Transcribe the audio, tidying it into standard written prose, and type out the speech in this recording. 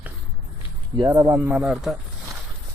Yaralanmalarda.